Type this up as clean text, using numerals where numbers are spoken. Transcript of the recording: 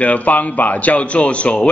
的方法叫做所谓。